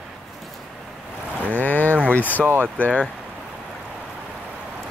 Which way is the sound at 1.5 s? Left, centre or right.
Left.